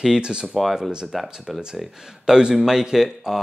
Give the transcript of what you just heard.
Key to survival is adaptability. Those who make it are